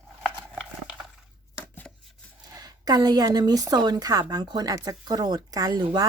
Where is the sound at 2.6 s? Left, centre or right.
Right.